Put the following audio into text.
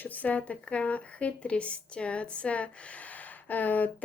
Що це така хитрість, це.